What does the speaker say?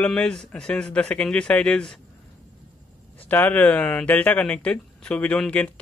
Problem is, since the secondary side is star delta connected, so we don't get